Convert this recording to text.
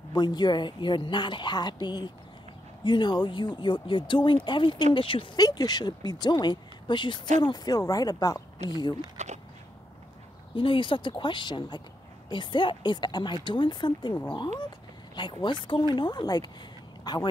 When you're not happy, you're doing everything that you think you should be doing, but you still don't feel right about you. You start to question, like, am I doing something wrong? Like, what's going on? Like, I went